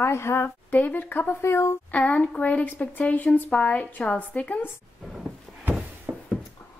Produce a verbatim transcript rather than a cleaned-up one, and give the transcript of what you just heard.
I have David Copperfield and Great Expectations by Charles Dickens.